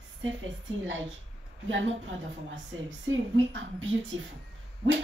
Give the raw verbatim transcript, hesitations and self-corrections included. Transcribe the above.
Self-esteem, like we are not proud of ourselves. Say we are beautiful. We.